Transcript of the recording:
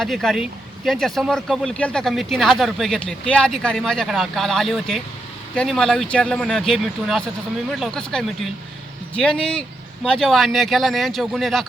अधिकारी त्यांच्यासमोर कबूल केलं होतं का मी 3000 रुपये घेतले. ते अधिकारी माझ्याकडे काल आले होते. त्यांनी मला विचारलं, म्हण घे मिटून असं तसं. मी म्हटलं कसं काय मिटवील? ज्यांनी माझ्यावर अन्याय केला नाही यांच्यावर गुन्हे दाखल.